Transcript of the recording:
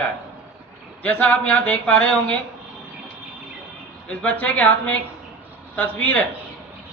जैसा आप यहाँ देख पा रहे होंगे, इस बच्चे के हाथ में एक तस्वीर है।